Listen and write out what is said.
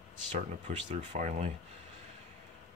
It's starting to push through finally.